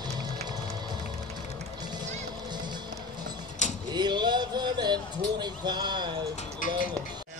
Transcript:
11 and 25. 11.